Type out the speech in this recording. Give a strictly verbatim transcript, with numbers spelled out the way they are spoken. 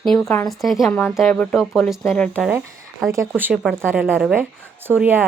ನೀವು ಕಾಣಿಸ್ತಾ ಇದೆಯಮ್ಮ ಅಂತ ಹೇಳ್ಬಿಟ್ಟು ಪೊಲೀಸ್ನವ್ರು ಹೇಳ್ತಾರೆ. ಅದಕ್ಕೆ ಖುಷಿ ಪಡ್ತಾರೆ ಎಲ್ಲರೂ. ಸೂರ್ಯ.